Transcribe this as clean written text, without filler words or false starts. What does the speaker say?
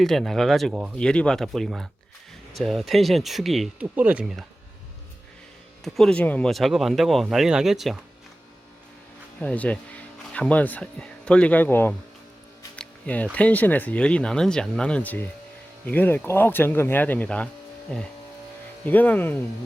필드에 나가가지고 열이 받아 뿌리면 저 텐션 축이 뚝 부러집니다. 뚝 부러지면 뭐 작업 안 되고 난리 나겠죠. 이제 한번 돌리가지고, 예, 텐션에서 열이 나는지 안 나는지 이거를 꼭 점검해야 됩니다. 예, 이거는.